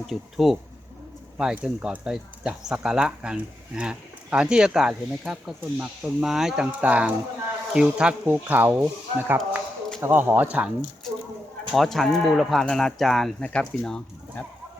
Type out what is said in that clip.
จุดธูป ไหว้ขึ้นก่อนไปจับสักการะกันนะฮะผ่านที่อากาศเห็นไหมครับ ก็ต้นหมากต้นไม้ต่างๆทิวทัศน์ภูเขานะครับ แล้วก็หอฉัน บูรพานาจารย์นะครับพี่น้องเห็นไหมครับ